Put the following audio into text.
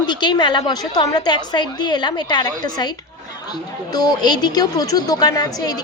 দিকেই মেলা বসে। তো আমরা তো এক সাইড দিয়ে এলাম, এটা আর একটা সাইড। তো এই দিকেও প্রচুর দোকান আছে। এই।